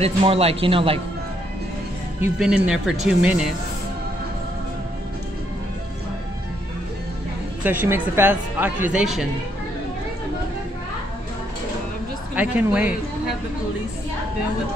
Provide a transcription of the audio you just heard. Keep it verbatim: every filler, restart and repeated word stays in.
It's more like, you know, like you've been in there for two minutes. So she makes a fast accusation. I'm just gonna I can wait. Have the police deal with.